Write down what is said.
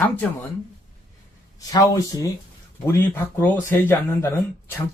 장점은 샤워 시 물이 밖으로 새지 않는다는.